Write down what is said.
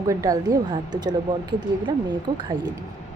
মুগের ডাল দিয়ে ভাত। তো চলো বরকে দিয়ে দিলাম, মেয়েকেও খাইয়ে দিই।